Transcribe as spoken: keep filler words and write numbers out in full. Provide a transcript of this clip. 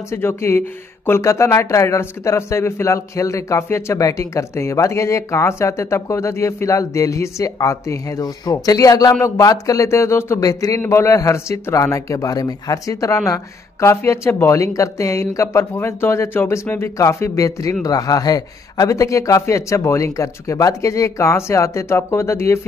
से, जो कि कोलकाता नाइट राइडर्स की तरफ से भी फिलहाल खेल रहे, काफी अच्छा बैटिंग करते हैं। बात किया जाए कहाँ से आते हैं तो आपको बता दिए फिलहाल दिल्ली से आते हैं दोस्तों। चलिए अगला हम लोग बात कर लेते हैं दोस्तों बेहतरीन बॉलर हर्षित राणा के बारे में। हर्षित राणा काफ़ी अच्छे बॉलिंग करते हैं, इनका परफॉर्मेंस दो हज़ार चौबीस में भी काफ़ी बेहतरीन रहा है। अभी तक ये काफ़ी अच्छा बॉलिंग कर चुके हैं। बात किया जाए कहाँ से आते हैं तो आपको बता दिए।